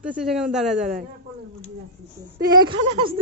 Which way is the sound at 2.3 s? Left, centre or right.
Centre.